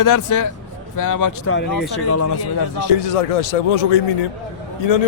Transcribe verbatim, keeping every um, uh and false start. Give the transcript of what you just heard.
Ederse Fenerbahçe tarihine geçecek Allah nasip ederse. Geleceğiz arkadaşlar. Buna çok eminim. İnanıyorum.